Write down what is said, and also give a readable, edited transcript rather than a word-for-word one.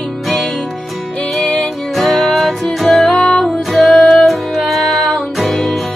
Me in your love to those around me.